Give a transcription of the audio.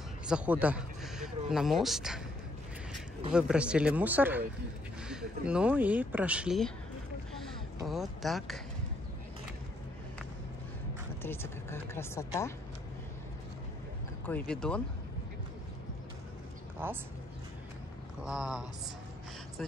Захода на мост. Выбросили мусор. Ну и прошли вот так. Смотрите, какая красота. Какой видон. Класс. Класс.